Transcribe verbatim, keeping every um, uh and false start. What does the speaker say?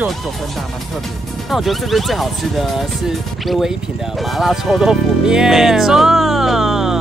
有九层塔，蛮特别。那我觉得这边最好吃的是味味一品的麻辣臭豆腐面。没错。